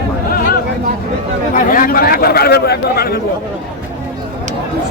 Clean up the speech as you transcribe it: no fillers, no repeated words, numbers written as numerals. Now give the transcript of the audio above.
একবার একবার বাড়বে, একবার বাড়বে।